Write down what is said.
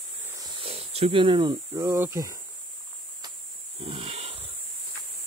주변에는 이렇게.